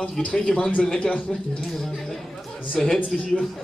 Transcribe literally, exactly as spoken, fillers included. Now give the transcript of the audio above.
Die Getränke waren sehr lecker. Die Getränke waren sehr lecker. Es ist sehr herzlich hier.